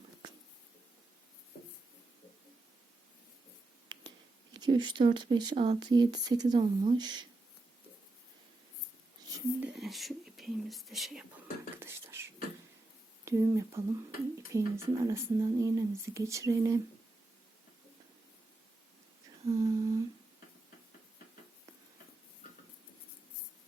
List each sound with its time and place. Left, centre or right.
4.5 s speech: centre
9.6 s speech: centre
11.8 s beatboxing: centre
13.2 s speech: centre
19.5 s humming: centre